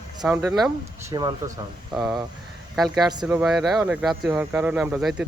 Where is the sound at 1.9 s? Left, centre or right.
Centre.